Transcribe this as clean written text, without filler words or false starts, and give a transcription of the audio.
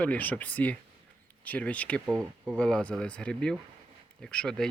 Щоб всі черв'ячки повилазили з грибів. Якщо де.